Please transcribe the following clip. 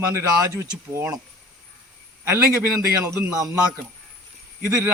രാജിവെച്ച് പോകണം. അല്ലെങ്കിൽ പിന്നെ എന്ത് ചെയ്യണം? ഇത് നന്നാക്കണം. ഇത്.